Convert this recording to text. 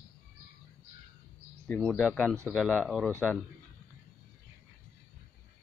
Dimudahkan segala urusan.